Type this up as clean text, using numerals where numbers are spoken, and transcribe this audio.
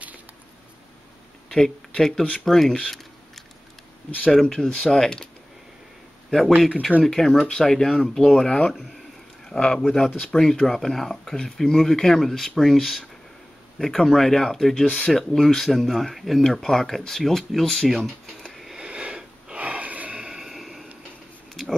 Take those springs and set them to the side. That way you can turn the camera upside down and blow it out without the springs dropping out. Because if you move the camera, the springs, they come right out. They just sit loose in their pockets. You'll see them.